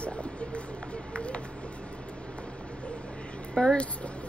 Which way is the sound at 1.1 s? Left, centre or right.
Left.